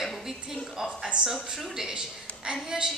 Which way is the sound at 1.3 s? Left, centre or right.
Centre.